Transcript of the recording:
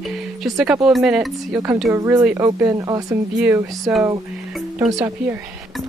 Just a couple of minutes, you'll come to a really open, awesome view, so don't stop here.